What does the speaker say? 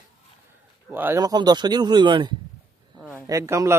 এখানে কম 10 কেজির উপরে হইব। এক গামলা।